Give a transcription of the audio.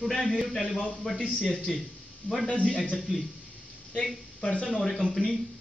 Today I am here to tell about what is CST. What does he exactly? A person or a company.